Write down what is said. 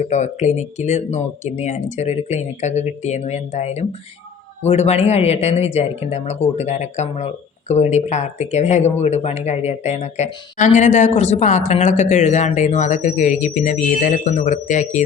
കേട്ടോ. ക്ലിനിക്കിൽ നോക്കിയിരുന്നു ഞാൻ, ചെറിയൊരു ക്ലിനിക്കൊക്കെ കിട്ടിയിരുന്നു. എന്തായാലും വീട് പണി കഴിയട്ടെ എന്ന് വിചാരിക്കുന്നുണ്ട്. നമ്മളെ കൂട്ടുകാരൊക്കെ നമ്മൾക്ക് വേണ്ടി പ്രാർത്ഥിക്കുക, വേഗം വീട് പണി കഴിയട്ടെ എന്നൊക്കെ. അങ്ങനെ ഇതാ കുറച്ച് പാത്രങ്ങളൊക്കെ കഴുകാണ്ടായിരുന്നു, അതൊക്കെ കഴുകി. പിന്നെ വീതലൊക്കെ ഒന്ന് വൃത്തിയാക്കി.